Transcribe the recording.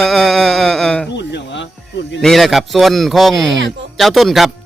ออเออเออ รุ่นเนี่ยวะรุ่น นี่แหละครับส่วนของเจ้าต้นครับ